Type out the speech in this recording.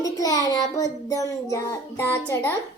ఎందుకులే అని అబద్ధం దాచడం.